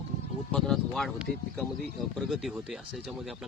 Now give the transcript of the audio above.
उत्पादनात वाढ होते, पिकामध्ये प्रगती होते, असं याच्यामध्ये आपल्याला.